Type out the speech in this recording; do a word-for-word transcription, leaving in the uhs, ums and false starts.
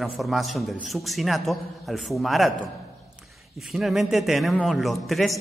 Transformación del succinato al fumarato. Y finalmente tenemos los tres.